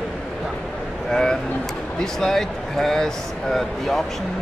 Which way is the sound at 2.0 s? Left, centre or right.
Centre.